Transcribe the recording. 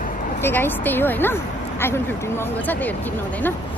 Okay guys, त्यही हो होइन। आइफोन 15 महँगो छ, त्यही भएर किन्नु हुँदैन।